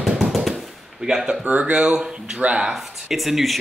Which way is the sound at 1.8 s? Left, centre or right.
Centre.